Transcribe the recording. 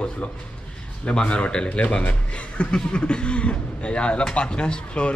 पोचलो. लय भांगार हॉटेल आहे, लय भांगार. याला पाचव्या फ्लोअर.